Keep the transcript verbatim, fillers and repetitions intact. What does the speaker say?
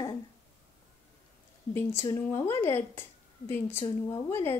بنت وولد، بنت وولد.